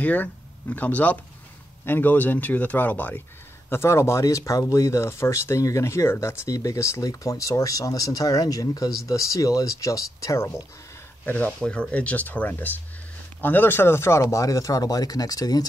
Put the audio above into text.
Here and comes up and goes into the throttle body. The throttle body is probably the first thing you're going to hear. That's the biggest leak point source on this entire engine because the seal is just terrible. It is absolutely, it's just horrendous. On the other side of the throttle body, the throttle body connects to the